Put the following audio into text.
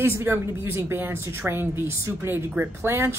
In today's video, I'm going to be using bands to train the supinated grip planche.